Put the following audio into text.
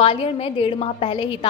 ग्वालियर में 1.5 माह पहले ही।